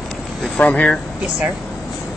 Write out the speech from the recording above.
You're from here? Yes, sir.